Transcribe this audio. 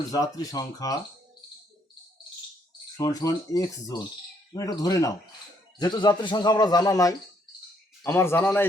যাত্রী সংখ্যা সমান সমান এক্স জন। তুমি এটা ধরে নাও, যেহেতু যাত্রী সংখ্যা আমরা জানা নাই, আমার জানা নাই।